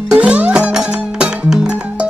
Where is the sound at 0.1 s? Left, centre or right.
Centre.